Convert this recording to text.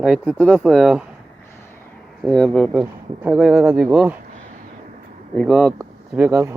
라이트 뜯었어요. 예, 탈거해가지고 이거 집에 가서.